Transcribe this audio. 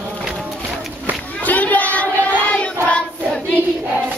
Children, where are you from?